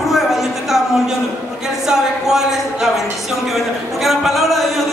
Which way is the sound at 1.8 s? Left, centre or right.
Centre.